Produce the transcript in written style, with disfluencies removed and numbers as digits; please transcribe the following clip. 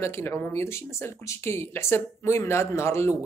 الأماكن العمومية داكشي، مسائل كلشي كي على حساب. المهم هذا النهار الأول.